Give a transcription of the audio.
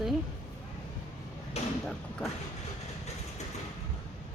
दाखवू का?